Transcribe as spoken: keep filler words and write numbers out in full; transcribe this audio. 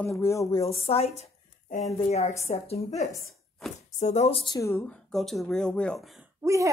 On the Real Real site, and they are accepting this. So those two go to the Real Real. We have.